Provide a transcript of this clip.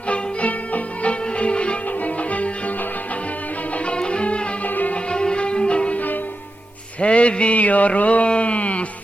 Seviyorum.